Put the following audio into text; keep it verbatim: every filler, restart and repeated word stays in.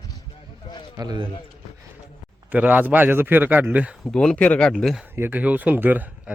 आलं झालं. तर आज भाज्याचं फेरं काढलं, दोन फेरं काढलं, एक हे सुंदर.